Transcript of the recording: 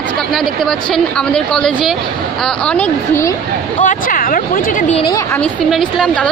আজকে আপনারা দেখতে পাচ্ছেন আমাদের কলেজে অনেক ভিড়। ও আচ্ছা, আমার পরিচয়টা দিয়ে নেই। আমি সিমরান ইসলাম, দ্বাদশ।